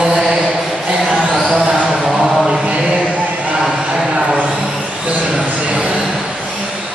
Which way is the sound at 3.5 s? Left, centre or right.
Centre.